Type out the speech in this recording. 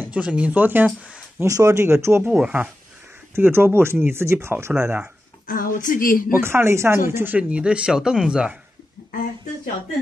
就是你昨天您说这个桌布哈，这个桌布是你自己跑出来的。啊，我自己。我看了一下你，就是你的小凳子。哎，这小凳。